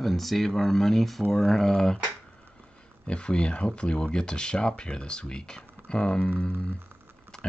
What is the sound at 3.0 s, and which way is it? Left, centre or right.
Speech, centre.